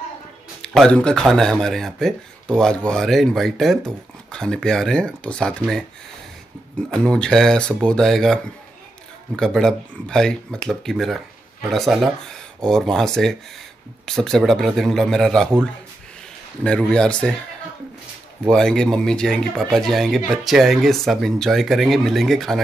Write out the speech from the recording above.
आज उनका खाना है हमारे यहाँ पे, तो आज वो आ रहे हैं, इनवाइट है तो खाने पे आ रहे हैं। तो साथ में अनुज है, सुबोध आएगा, उनका बड़ा भाई मतलब कि मेरा बड़ा साला, और वहाँ से सबसे बड़ा brother in law मेरा राहुल नेहरू विहार से, वो आएंगे, मम्मी जी आएंगी, पापा जी आएंगे, बच्चे आएंगे, सब एंजॉय करेंगे, मिलेंगे, खाना।